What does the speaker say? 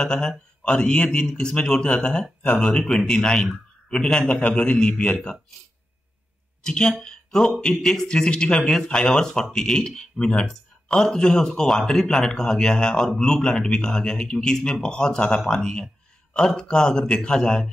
जाता है और ये दिन किसमें जोड़ दिया जाता है? फरवरी 29 फरवरी लीप ईयर का, ठीक है। तो it takes 365 days 5 hours 48 minutes। Earth जो है उसको वाटरी प्लैनेट कहा गया है और ब्लू प्लैनेट भी कहा गया है क्योंकि इसमें बहुत ज्यादा पानी है। अर्थ का अगर देखा जाए।